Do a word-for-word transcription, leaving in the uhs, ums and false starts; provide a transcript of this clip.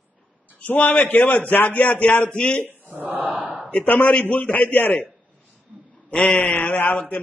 શું આવે કહેવત? જાગ્યા ત્યારથી એ તમારી ભૂલ થાય ત્યારે. હે, હવે આ વખતે.